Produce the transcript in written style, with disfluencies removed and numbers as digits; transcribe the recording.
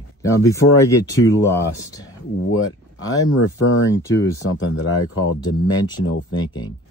Now, before I get too lost, what I'm referring to is something that I call dimensional thinking.